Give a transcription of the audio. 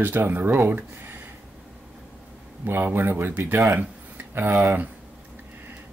Down the road, well, when it would be done.